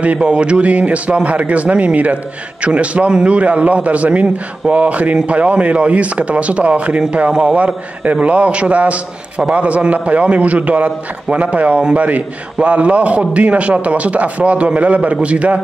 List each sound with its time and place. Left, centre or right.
0.2 s a man's voice: right
7.2 s a man's voice: right
7.5 s a man's voice: right